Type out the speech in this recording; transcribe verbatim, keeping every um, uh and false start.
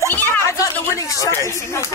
We need to have I got the winning shot. Okay.